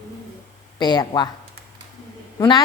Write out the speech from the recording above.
แปลกว่ะ หนูนา